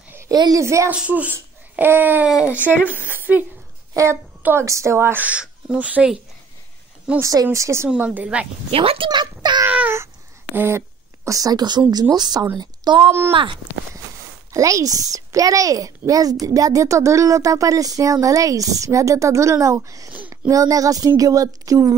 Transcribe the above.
Ele versus Xerife Togster, eu acho. Não sei. Não sei, me esqueci o nome dele. Vai. Eu vou te matar! Você sabe que eu sou um dinossauro, né? Toma! Olha isso. Pera aí. Minha dentadura não tá aparecendo. Olha isso. Minha dentadura não. Meu negocinho que eu.